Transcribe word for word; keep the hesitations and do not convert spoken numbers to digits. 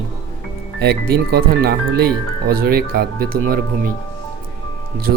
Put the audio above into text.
একদিন কথা না হলেই অঝোরে কাঁদবে তোমার ভূমি।